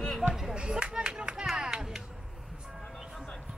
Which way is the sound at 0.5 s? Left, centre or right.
Right.